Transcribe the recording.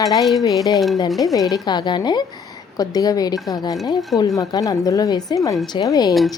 కడాయి వేడి అయిందండి. వేడి కాగానే, కొద్దిగా వేడి కాగానే పూల్ మకాన్ అందులో వేసి మంచిగా వేయించాలి.